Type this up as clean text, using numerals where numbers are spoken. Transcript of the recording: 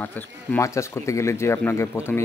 মাছ চাষ করতে গেলে যে আপনাকে প্রথমে।